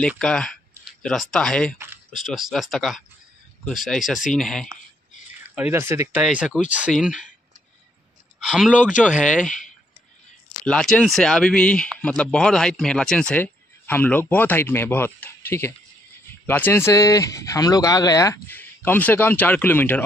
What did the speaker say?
Lake का जो रास्ता है उस रास्ता का कुछ ऐसा सीन है और इधर से दिखता है ऐसा कुछ सीन। हम लोग जो है लाचेन से अभी भी मतलब बहुत हाइट में है, लाचेन से हम लोग बहुत हाइट में है, बहुत ठीक है। लाचेन से हम लोग आ गया कम से कम 4 किलोमीटर।